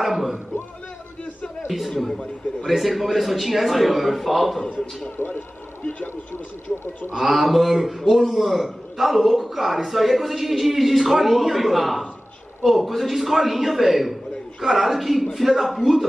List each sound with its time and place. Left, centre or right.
0.0 s a sound: centre
1.9 s a man's voice: centre
5.1 s speech: left
6.3 s speech: left
7.2 s a man's voice: centre